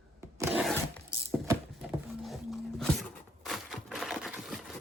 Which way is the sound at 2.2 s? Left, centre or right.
Centre.